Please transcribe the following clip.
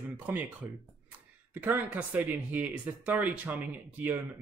Premier Cru. The current custodian here is the thoroughly charming Guillaume